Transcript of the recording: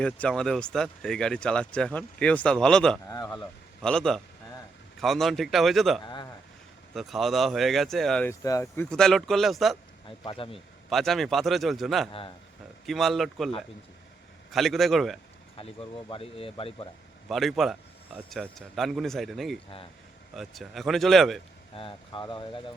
এই হচ্ছে আমাদের উস্তাদ, এই গাড়ি চালাচ্ছে এখন। কি উস্তাদ, ভালো তো? হ্যাঁ, ভালো। ভালো তো? হ্যাঁ। খাওয়া দাওয়া ঠিকঠাক হয়েছে তো? হ্যাঁ। তো খাওয়া দাওয়া হয়ে গেছে। আর এটা তুই কোথায় লোড করলে উস্তাদ? আমি পাঁচামি। পাঁচামি পাথরে চলছো না? হ্যাঁ। কি মাল লোড করলে? Half inch. খালি কোথায় করবে? খালি করবো বাড়ি, বাড়ি পাড়া। বারুইপাড়া। আচ্ছা আচ্ছা, ডানকুনি সাইডে নাকি? হ্যাঁ। আচ্ছা, এখনই চলে যাবে? হ্যাঁ, খাওয়া দাওয়া হয়ে গেছে।